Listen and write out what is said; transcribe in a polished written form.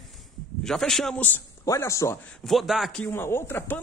Já fechamos. Olha só, vou dar aqui uma outra